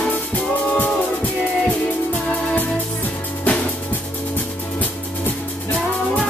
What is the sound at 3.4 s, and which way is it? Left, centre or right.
Music, left.